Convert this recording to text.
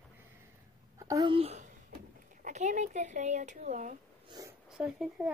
I can't make this video too long, so I think that.